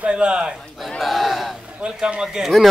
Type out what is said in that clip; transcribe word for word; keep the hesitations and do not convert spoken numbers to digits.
Bye bye. Bye bye. Welcome again. Nini?